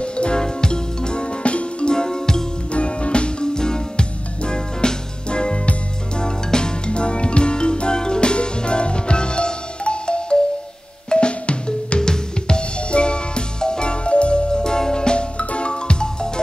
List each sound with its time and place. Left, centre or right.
0.0 s music: left
2.7 s music: left